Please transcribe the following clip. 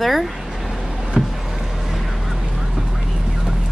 There.